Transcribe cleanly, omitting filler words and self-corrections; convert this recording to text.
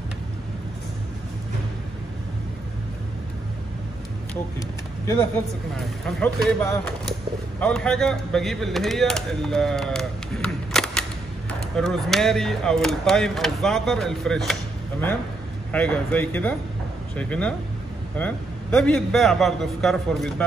Okay كده خلصت معايا. هنحط إيه بقى؟ أول حاجة بجيب اللي هي الروزماري أو ال thyme أو الزعتر ال fresh، تمام؟ حاجة زي كده شايفينها، تمام؟ ده بيتباع برضو في كارفور، بيتباع.